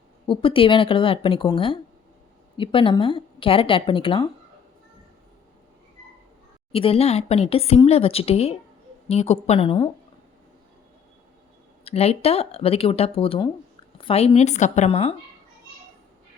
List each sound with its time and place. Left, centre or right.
0.3 s speech: left
6.7 s speech: left
11.9 s speech: left